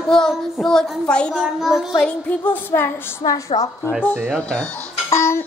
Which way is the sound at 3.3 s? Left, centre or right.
Left.